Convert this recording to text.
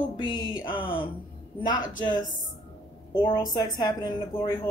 Be not just oral sex happening in the glory hole.